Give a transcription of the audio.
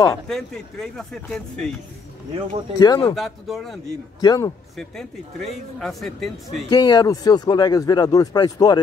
73 a 76. Eu votei Que ano? Mandato do Orlandino. Que ano? 73 a 76. Quem eram os seus colegas vereadores para a história?